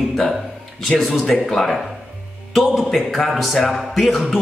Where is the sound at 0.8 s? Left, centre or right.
Centre.